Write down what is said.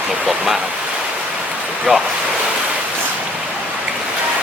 หมึกสดมากครับ สุดยอดครับ